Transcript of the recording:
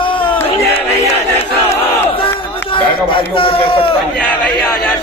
बहनों भाइयों, मैं कह सकता हूं।